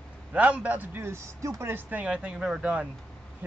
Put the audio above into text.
But I'm about to do the stupidest thing I think I've ever done.